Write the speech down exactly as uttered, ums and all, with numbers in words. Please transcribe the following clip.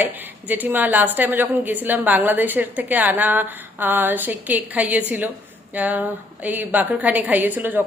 জেঠিমা লাস্ট টাইমে যখন গেছিলাম বাংলাদেশের থেকে আনা সেই কেক খাইয়েছিল, এই বাকরখানি খাইয়েছিল। যখন।